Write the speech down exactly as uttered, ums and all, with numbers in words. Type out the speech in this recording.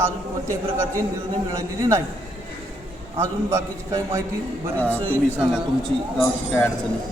अजून कोणत्याही प्रकारचे निर्णय मिळालेली नाही. अजून बाकीची काही माहिती बरीच. तुम्ही सांगा, तुमची गावची काय अडचण आहे?